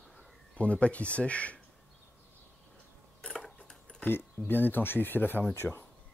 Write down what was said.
pour ne pas qu'il sèche et bien étanchéifier la fermeture.